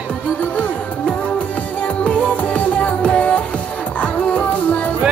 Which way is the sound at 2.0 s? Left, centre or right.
Left.